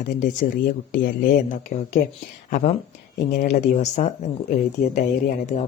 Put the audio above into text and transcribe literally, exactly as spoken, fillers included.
അതെന്റെ ചെറിയ കുട്ടിയല്ലേ എന്നൊക്കെ. ഓക്കെ, അപ്പം ഇങ്ങനെയുള്ള ദിവസം എഴുതിയ ഡയറിയാണിത്.